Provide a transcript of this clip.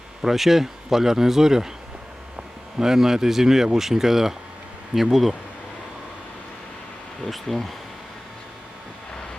Прощай, полярные зори. Наверное, на этой земле я больше никогда не буду. Так что.